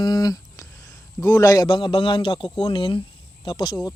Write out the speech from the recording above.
Gulay, abang-abangan ka kukunin. Tapos.